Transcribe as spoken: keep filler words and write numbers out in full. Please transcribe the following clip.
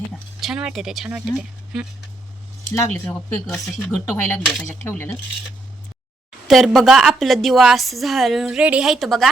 छान वाटते ते, छान वाटते ते. हम्म. लागले ते पेग असं ही घट्ट व्हायला लागली त्याच्यात ठेवलेलं. तर बघा, आपलं दिवा असं झालं रेडी आहे. तर बघा.